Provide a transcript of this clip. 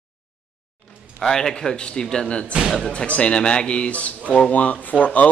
All right, head coach Steve Deatnitz of the Texas A&M Aggies, 4-0